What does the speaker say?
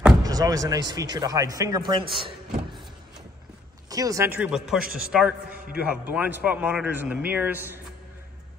which is always a nice feature to hide fingerprints. Keyless entry with push to start. You do have blind spot monitors in the mirrors.